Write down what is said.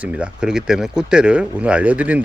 있습니다. 그렇기 때문에 꽃대를 오늘 알려드린.